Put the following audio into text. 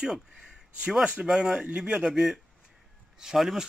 Yok. Sivaslı bana Libya'da bir Salim Usta.